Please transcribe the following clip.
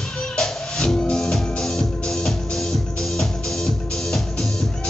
(no speech)